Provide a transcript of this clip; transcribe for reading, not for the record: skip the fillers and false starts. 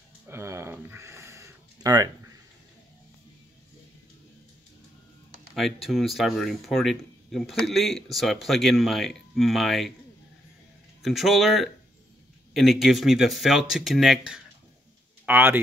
All right. iTunes library imported completely. So I plug in my controller and it gives me the failed to connect audio.